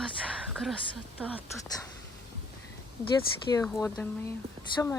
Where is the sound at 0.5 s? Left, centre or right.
Centre.